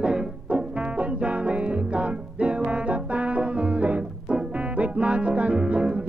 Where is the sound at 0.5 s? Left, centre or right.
Right.